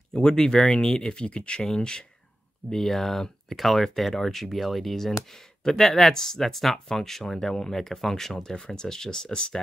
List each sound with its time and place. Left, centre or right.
0.2 s speech: centre